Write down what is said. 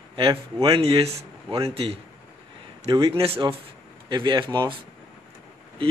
Have 1 year's warranty. The weakness of AVF mouse.